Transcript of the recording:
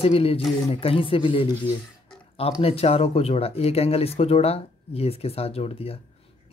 से भी लीजिए इन्हें, कहीं से भी ले लीजिए। आपने चारों को जोड़ा, एक एंगल इसको जोड़ा, ये इसके साथ जोड़ दिया।